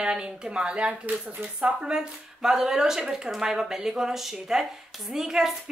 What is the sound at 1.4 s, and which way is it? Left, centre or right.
Speech, right.